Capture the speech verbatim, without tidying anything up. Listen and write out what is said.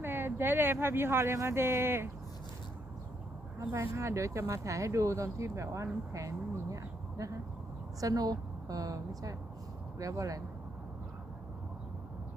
แม่เดเดพาบีฮอเลยมาเด ทำไปค่ะเดี๋ยวจะมาถ่ายให้ดูตอนที่แบบว่าน้ำแข็งอย่างเงี้ยนะคะ snow เออไม่ใช่ เรียกว่าอะไรนะ